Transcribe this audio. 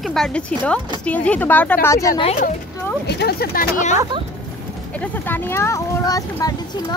Birthday ছিল, still যেহেতু 12টা বাজে নাই। এটা হচ্ছে তানিয়া, এটা হচ্ছে তানিয়া, ওরও আজকে বার্থডে ছিল।